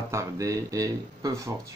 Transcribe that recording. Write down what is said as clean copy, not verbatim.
Attardé et peu fortuit.